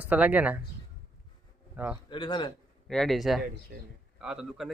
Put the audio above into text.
મસ્ત લાગે ને? હા. રેડી છે ને? રેડી છે. આ તો દુકાન.